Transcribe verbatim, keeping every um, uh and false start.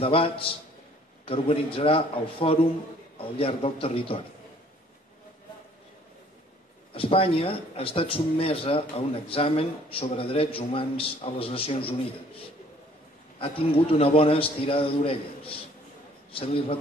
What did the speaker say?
Debats que organitzarà el Fòrum al llarg del territori. Espanya ha estat sotmesa a un examen sobre drets humans a les Nacions Unides. Ha tingut una bona estirada d'orelles. Se li.